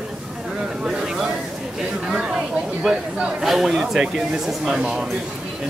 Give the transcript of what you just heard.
I don't even want to like take it at all. But I want you to take it, and this is my mom, and